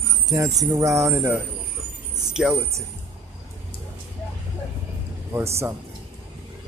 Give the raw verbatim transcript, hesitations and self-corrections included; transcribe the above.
Dancing around in a skeleton or something.